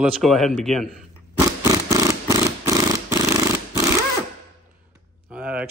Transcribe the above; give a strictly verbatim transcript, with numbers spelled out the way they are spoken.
Let's go ahead and begin. That